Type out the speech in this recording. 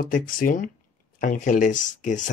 Protección, ángeles que